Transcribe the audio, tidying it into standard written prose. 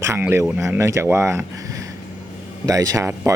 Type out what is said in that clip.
พังเร็วนะ เนื่องจากว่า ไดชาร์จปล่อย